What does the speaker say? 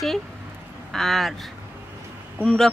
আর কুমড়া।